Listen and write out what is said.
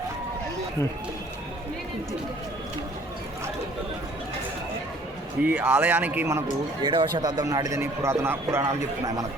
ఈ ఆలయానికి మనకు 7వ శతాబ్దం నాటిదని పురాతన పురాణాలు చెప్తున్నాయి మనకు.